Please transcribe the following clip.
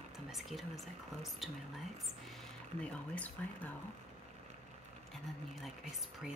The mosquito is like close to my legs, and they always fly low. And then you like, I spray.